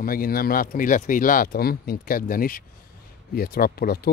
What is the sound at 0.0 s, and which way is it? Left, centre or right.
Speech, left.